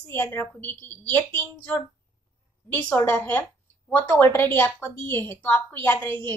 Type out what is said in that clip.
याद रखोगे कि ये तीन जो डिसऑर्डर है वो तो ऑलरेडी आपको दिए हैं, तो आपको याद रह जाएगा।